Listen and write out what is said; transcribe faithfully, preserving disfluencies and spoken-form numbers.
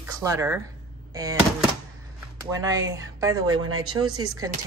Clutter. And when I, by the way, when I chose these containers,